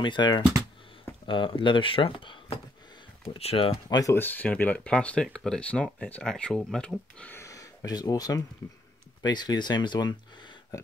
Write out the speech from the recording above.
AmiTherr leather strap, which I thought this was going to be like plastic, but it's not. It's actual metal, which is awesome. Basically the same as the one that